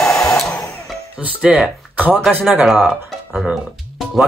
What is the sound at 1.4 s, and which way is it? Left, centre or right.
Speech, centre.